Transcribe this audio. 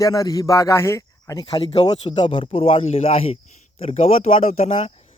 देणारी ही बाग आहे आणि खाली गवतसुद्धा भरपूर वाढलेलं आहे. तर गवत वाढवताना